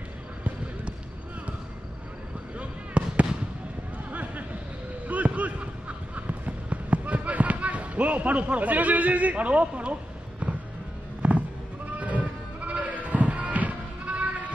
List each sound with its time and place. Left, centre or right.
2.5 s fireworks: right
4.1 s a sound: right
10.4 s music: right
11.2 s sheep: right
12.0 s music: right